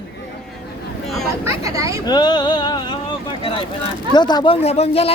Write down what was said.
เอาไปก็ได้ เออ เอามาก็ได้ไปนะ เดี๋ยวถ้าเบิ่ง ถ้าเบิ่งยายไ